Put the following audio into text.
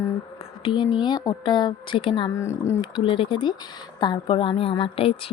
ফুটিয়ে নিয়ে ওটা ছেঁকে তুলে রেখে দিই। তারপর আমি আমারটাই।